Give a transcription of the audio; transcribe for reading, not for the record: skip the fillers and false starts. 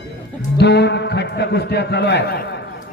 दोन खट्ट कुस्त्या चालू आहेत.